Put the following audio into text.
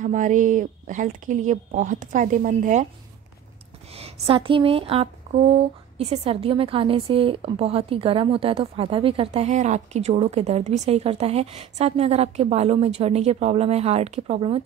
हमारे हेल्थ के लिए बहुत फ़ायदेमंद है। साथ ही में आपको इसे सर्दियों में खाने से बहुत ही गर्म होता है तो फ़ायदा भी करता है और आपकी जोड़ों के दर्द भी सही करता है। साथ में अगर आपके बालों में झड़ने की प्रॉब्लम है, हार्ट की प्रॉब्लम है।